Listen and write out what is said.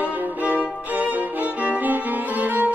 (no speech)